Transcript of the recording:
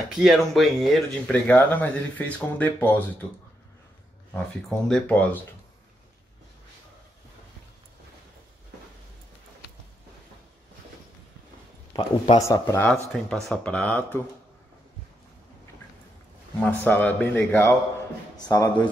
Aqui era um banheiro de empregada, mas ele fez como depósito. Ó, ficou um depósito. O passa-prato, tem passa-prato. Uma sala bem legal. Sala 2.